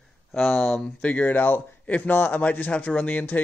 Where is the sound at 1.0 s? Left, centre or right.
Centre.